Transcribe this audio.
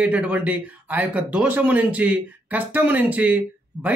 ఆ యొక్క దోషము నుంచి, కష్టము నుంచి.